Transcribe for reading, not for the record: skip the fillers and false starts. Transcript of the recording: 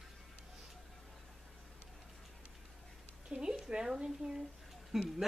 Can you drown in here? No.